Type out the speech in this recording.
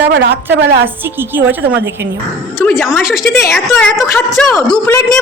আবার রাত্রেবেলা আসছি, কি কি হয়েছে তোমরা দেখে নিও। তুমি জামাই ষষ্ঠীতে এত এত খাচ্ছ, দু প্লেট নিয়ে।